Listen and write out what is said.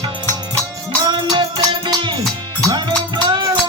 મન તેદી ઘણું ઘણું.